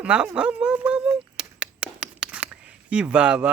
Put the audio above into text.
মাম মাম মাম মাম। ই বাবা।